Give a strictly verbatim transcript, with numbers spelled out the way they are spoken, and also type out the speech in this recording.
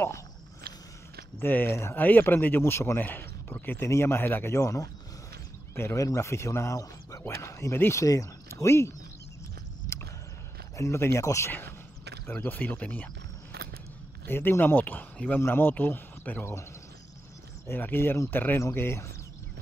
De ahí aprendí yo mucho con él, porque tenía más edad que yo, ¿no? Pero era un aficionado, pues bueno. Y me dice, uy, él no tenía coche, pero yo sí lo tenía. Él tenía una moto, iba en una moto, pero aquella era un terreno que